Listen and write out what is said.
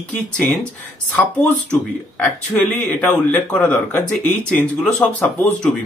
কি change suppose to be, actually এটা উল্লেখ করা দরকার যে এই চেঞ্জগুলো সব suppose two B.